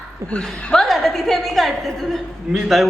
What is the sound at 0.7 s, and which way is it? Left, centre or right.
A woman's voice, centre.